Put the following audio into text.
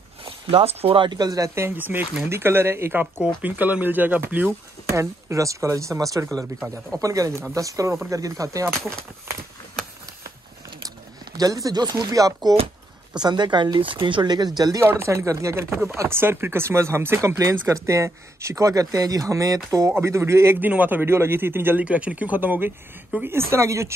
Last 4 articles रहते हैं जिसमें एक मेहंदी कलर है, एक आपको पिंक कलर मिल जाएगा, blue and rust colour जिसे मस्टर्ड कलर भी कहा जाता है। ओपन करें जनाब, 10 कलर ओपन करके दिखाते हैं आपको। जल्दी से जो सूट भी आपको पसंद है काइंडली स्क्रीनशॉट लेकर जल्दी ऑर्डर सेंड कर दिया करें, क्योंकि अक्सर फिर कस्टमर्स हमसे कंप्लेन्स करते हैं, शिकवा करते हैं जी हमें तो अभी तो वीडियो एक दिन हुआ था, वीडियो लगी थी, इतनी जल्दी कलेक्शन क्यों खत्म हो गई। क्योंकि इस तरह की जो